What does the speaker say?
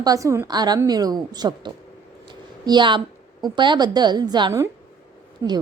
पासून आराम मिळवू शकतो. या उपायाबद्दल जाणून घेऊ.